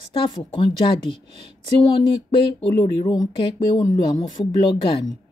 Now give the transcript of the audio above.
Staff kan jáde tí wọ́n ní pé Olórí Rónkẹ́ pé ó ń lo àwọn fún blogger ni.